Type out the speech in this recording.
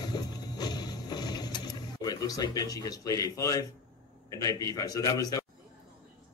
Oh, it looks like Benji has played a5 and knight b5. So that was that.